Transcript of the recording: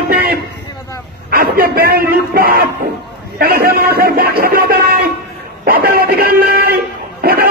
আজকে ব্যাংক লুটপাট, এদেশের মানুষের বাক স্বাধীনতা নাই, ভোটের অধিকার নাই।